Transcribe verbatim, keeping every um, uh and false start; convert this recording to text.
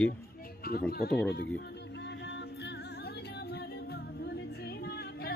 দেখুন কত বড় দিঘি।